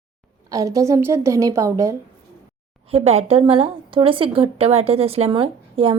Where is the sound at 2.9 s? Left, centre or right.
Right.